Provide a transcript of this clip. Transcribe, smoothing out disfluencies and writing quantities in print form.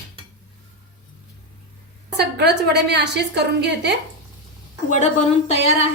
सगळंच वडे मी असेच करून घेते. वडं बनवून तयार आहे.